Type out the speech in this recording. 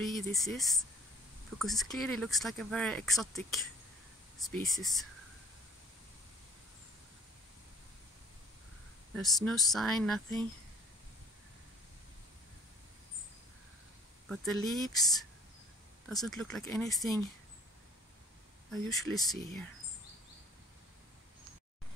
Tree this is, because it clearly looks like a very exotic species. There's no sign, nothing. But the leaves doesn't look like anything I usually see here.